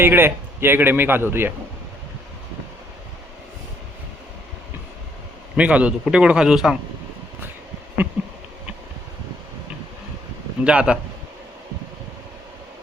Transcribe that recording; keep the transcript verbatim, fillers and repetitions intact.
इकडे ये, इकडे मी खाजवतो, ये. मी खाजवतो. कुठे कुठे खाजवू सांग. जा आता.